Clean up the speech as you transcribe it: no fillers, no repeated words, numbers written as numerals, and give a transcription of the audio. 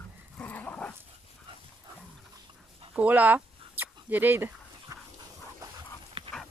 Kóla, gyere ide!